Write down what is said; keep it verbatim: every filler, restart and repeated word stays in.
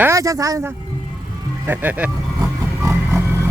เอ้ยชั้นสามชั้นสาม